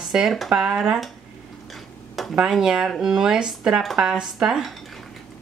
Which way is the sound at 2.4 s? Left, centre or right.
Centre.